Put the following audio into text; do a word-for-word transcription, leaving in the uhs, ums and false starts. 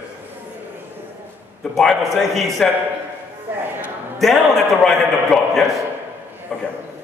The Bible says he sat down at the right hand of God, yes? Okay.